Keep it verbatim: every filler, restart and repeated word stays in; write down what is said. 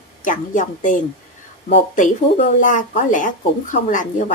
chặn dòng tiền. Một tỷ phú đô la có lẽ cũng không làm như vậy.